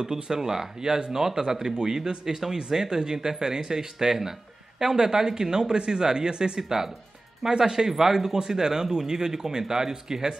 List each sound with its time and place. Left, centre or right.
0.1 s speech: centre
7.7 s speech: centre